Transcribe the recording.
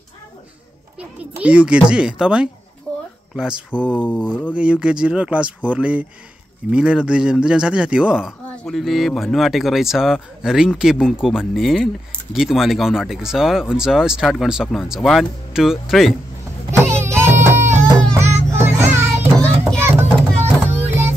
UKG. तपाईँ? Class 4। Okay, UKG र class 4ले मिलेर दुईजना साथी साथी हो। ओलीले भन्नु आँटेको रहेछ रिङ्के बुङको भन्ने गीत उहाँले गाउनु आँटेको छ। हुन्छ, स्टार्ट गर्न सक्नुहुन्छ। 1 2 3।